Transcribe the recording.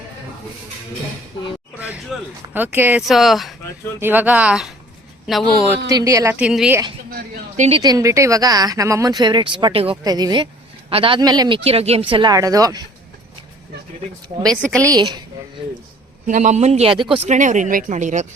Okay, so ಇವಾಗ ನಾವು ತಿಂಡಿ ಎಲ್ಲ ತಿಂದ್ವಿ. ತಿಂಡಿ ತಿಂದ್ಬಿಟ್ಟು ಇವಾಗ ನಮ್ಮಮ್ಮನ ಫೇವ್ರೇಟ್ ಸ್ಪಾಟಿಗೆ ಹೋಗ್ತಾ ಇದೀವಿ. ಅದಾದಮೇಲೆ ಮಿಕ್ಕಿರೋ ಗೇಮ್ಸ್ ಎಲ್ಲ ಆಡೋದು. ಬೇಸಿಕಲಿ ನಮ್ಮ ಅಮ್ಮನಿಗೆ ಅದಕ್ಕೋಸ್ಕರನೇ ಅವ್ರು ಇನ್ವೈಟ್ ಮಾಡಿರೋದು.